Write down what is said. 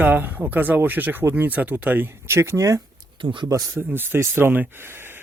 Okazało się, że chłodnica tutaj cieknie. Tu chyba z tej strony.